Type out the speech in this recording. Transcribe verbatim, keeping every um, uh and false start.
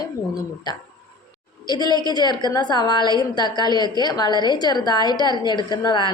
മൂന്ന് മുട്ട. ഇതിലേക്ക് ചേർക്കുന്ന സവാളയും തക്കാളിയൊക്കെ വളരെ ചെറുതായിട്ട് അരിഞ്ഞെടുക്കുന്നതാണ്.